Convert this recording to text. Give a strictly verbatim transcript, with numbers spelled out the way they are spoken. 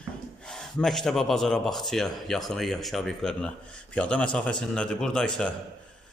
Məktəbə, bazara, bağçaya yaxın yaşayış obyektlərinə piyada məsafəsindədir. Burada isə.